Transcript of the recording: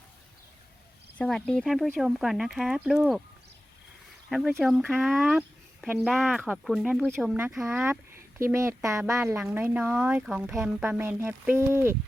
สวัสดีท่านผู้ชมก่อนนะครับลูก ท่านผู้ชมครับแพนด้าขอบคุณท่านผู้ชมนะครับ ที่เมตตาบ้านหลังน้อยๆ ของแพมปาแมนแฮปปี้